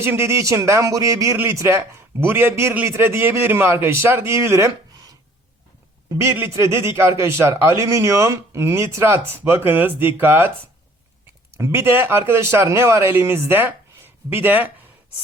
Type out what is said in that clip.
Hacim dediği için ben buraya 1 litre, buraya 1 litre diyebilirim arkadaşlar? Diyebilirim. 1 litre dedik arkadaşlar. Alüminyum nitrat. Bakınız dikkat. Bir de arkadaşlar ne var elimizde? Bir de